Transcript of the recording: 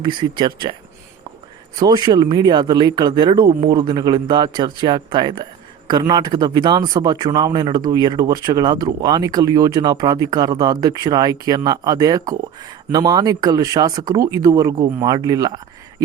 ಬಿಸಿ ಚರ್ಚೆ ಸೋಷಿಯಲ್ ಮೀಡಿಯಾದಲ್ಲಿ ಕಳೆದೆರಡು ಮೂರು ದಿನಗಳಿಂದ ಚರ್ಚೆ ಆಗ್ತಾ ಇದೆ. ಕರ್ನಾಟಕದ ವಿಧಾನಸಭಾ ಚುನಾವಣೆ ನಡೆದು 2 ವರ್ಷಗಳಾದರೂ ಆನೇಕಲ್ ಯೋಜನಾ ಪ್ರಾಧಿಕಾರದ ಅಧ್ಯಕ್ಷರ ಆಯ್ಕೆಯನ್ನ ಅದೇಕೋ ನಮ್ಮ ಆನೇಕಲ್ ಶಾಸಕರು ಇದುವರೆಗೂ ಮಾಡಲಿಲ್ಲ.